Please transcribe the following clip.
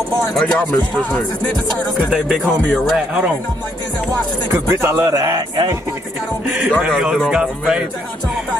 How y'all miss this nigga? Cause they big homie a rat. Hold on. Cause bitch, I love to act. Hey. Y'all gotta get off my man.